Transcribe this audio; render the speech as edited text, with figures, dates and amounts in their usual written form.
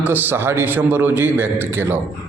6 डिसेंबर रोजी व्यक्त केलं.